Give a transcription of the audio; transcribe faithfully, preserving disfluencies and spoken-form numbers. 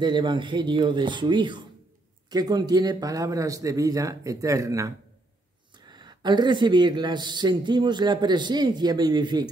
Del Evangelio de su Hijo, que contiene palabras de vida eterna. Al recibirlas sentimos la presencia vivificante.